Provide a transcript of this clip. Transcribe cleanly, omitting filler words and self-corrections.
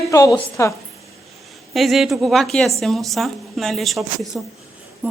একটা অবস্থা, এই যে এটুকু বাকি আছে মোছা, নাইলে সব কিছু।